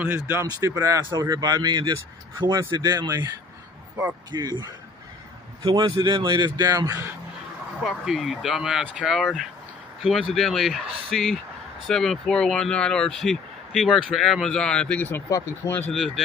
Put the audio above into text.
His dumb, stupid ass over here by me, and just coincidentally, fuck you. Coincidentally, this damn, fuck you, you dumbass coward. Coincidentally, C7419, or he works for Amazon. I think it's some fucking coincidence.